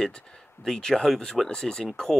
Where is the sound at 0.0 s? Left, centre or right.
Centre.